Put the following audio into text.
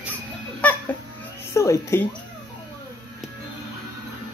Silly Pink.